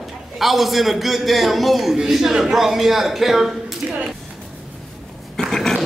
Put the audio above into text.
I was in a good damn mood and she done brought me out of character.